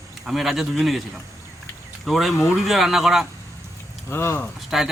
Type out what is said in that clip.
আমি রাজা দুজনে গেছিলাম, তো ওরা ওই মৌরি দিয়ে রান্না করা স্টাইলটা।